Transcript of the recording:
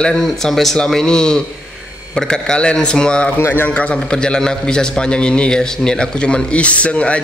Kalian sampai selama ini, berkat kalian semua, aku nggak nyangka sampai perjalanan aku bisa sepanjang ini guys. Niat aku cuman iseng aja.